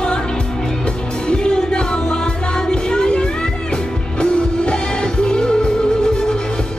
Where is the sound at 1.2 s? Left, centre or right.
Left.